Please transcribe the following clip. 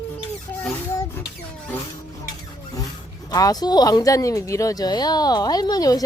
제가 밀어줄게요. 아, 수호 왕자님이 밀어줘요? 할머니.